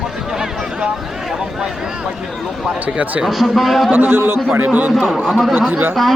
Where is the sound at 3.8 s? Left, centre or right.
Right.